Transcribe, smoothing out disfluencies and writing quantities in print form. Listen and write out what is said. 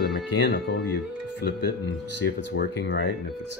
The mechanical, you flip it and see if it's working right, and if it's